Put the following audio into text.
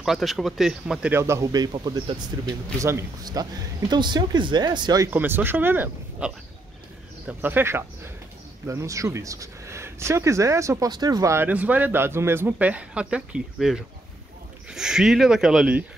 4, acho que eu vou ter material da Rúbia aí pra poder estar distribuindo pros amigos, tá? Então se eu quisesse, ó, e começou a chover mesmo, olha lá, o tempo tá fechado, dando uns chuviscos. Se eu quisesse, eu posso ter várias variedades no mesmo pé até aqui, vejam. Filha daquela ali.